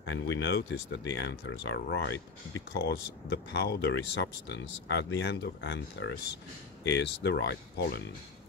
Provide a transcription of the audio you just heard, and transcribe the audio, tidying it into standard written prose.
And we notice that the anthers are ripe because the powdery substance at the end of anthers is the ripe pollen.